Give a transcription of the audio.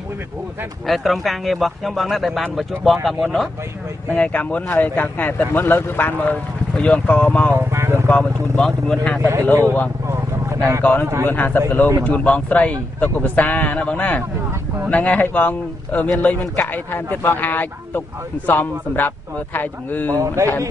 ហើយក្រុមការងាររបស់ខ្ញុំបងណាដែលបានមកជួបបងកាលមុននោះហ្នឹងហើយកាលមុនហើយកាលថ្ងៃអាទិត្យមុនឥឡូវគឺបានមកយកអង្ករមកជូនបងចំនួន50គីឡូបងហ្នឹងអង្ករហ្នឹងចំនួន50គីឡូមកជូនបងស្រីទុកឧបសាណាបងណាហ្នឹងហើយហើយបងមានលុយមានកាក់អីថែមទៀតបងអាចទុកសន្សំសម្រាប់មើលថែជំងឺថែម។